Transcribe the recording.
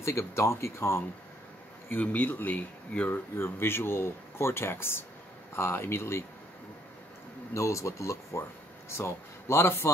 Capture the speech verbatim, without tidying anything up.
Think of Donkey Kong, you immediately, your, your visual cortex uh, immediately knows what to look for. So a lot of fun.